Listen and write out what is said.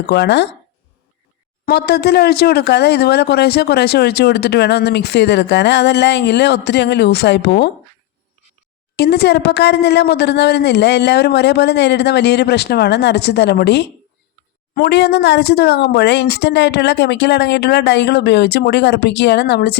എടുക്കുവാണ്. മൊത്തത്തിൽ ഒഴിച്ചു കൊടുക്കാതെ ഇതുപോലെ കുറേശ്ശെ കുറേശ്ശെ ഒഴിച്ചു കൊടുത്തിട്ട് വേണം ഒന്ന് മിക്സ് ചെയ്തെടുക്കാൻ. അതല്ല എങ്കിൽ ഒത്തിരി അങ്ങ് ലൂസായി പോവും. ഇന്ന് ചെറുപ്പക്കാരെന്നില്ല മുതിർന്നവരെന്നില്ല എല്ലാവരും ഒരേപോലെ നേരിടുന്ന വലിയൊരു പ്രശ്നമാണ് നരച്ച തലമുടി. മുടിയൊന്ന് നരച്ചു തുടങ്ങുമ്പോഴേ ഇൻസ്റ്റൻ്റ് ആയിട്ടുള്ള കെമിക്കൽ അടങ്ങിയിട്ടുള്ള ഡൈകൾ ഉപയോഗിച്ച് മുടി കറുപ്പിക്കുകയാണ് നമ്മൾ.